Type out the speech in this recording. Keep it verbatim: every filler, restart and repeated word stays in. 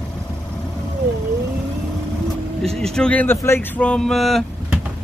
You still getting the flakes from uh,